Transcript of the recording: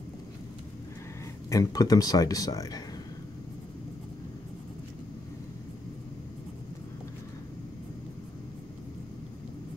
And put them side to side.